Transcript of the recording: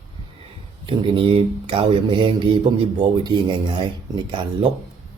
ถึงทีนี้กาวยังไม่แห้งที่ผมจะบอกวิธีง่ายๆในการลบ